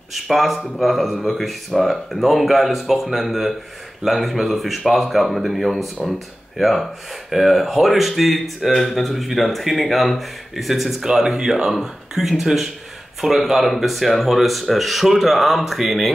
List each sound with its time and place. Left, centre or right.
0.1 s speech: centre
11.3 s speech: centre
11.7 s speech: centre